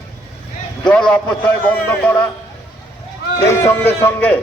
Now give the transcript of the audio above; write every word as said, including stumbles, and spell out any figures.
জল অপচয় বন্ধ করা, সেই সঙ্গে সঙ্গে।